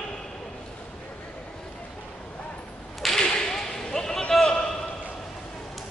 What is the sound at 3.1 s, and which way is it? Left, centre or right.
Whip, centre.